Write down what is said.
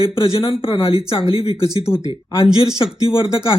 प्रजनन प्रणाली चांगली विकसित होते. अंजीर शक्तिवर्धक आहे.